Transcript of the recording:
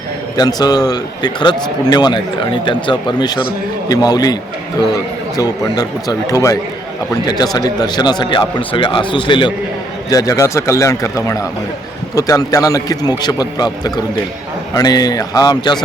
त्यांचं ते खरंच पुण्यवान आहेत आणि त्यांचा परमेश्वर, ती माऊली, जो पंढरपूरचा विठोबा आहे, आपण ज्याच्यासाठी दर्शनासाठी आपण सगळे आसुसलेले आहोत, ज्या जगाचं कल्याण करता म्हणा, म्हणजे तो त्यांना नक्कीच मोक्षपद प्राप्त करून देईल आणि हा आमच्यासाठी.